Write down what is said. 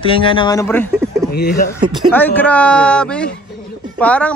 Tingin nga ng ano, pre. Ay, grabe. Parang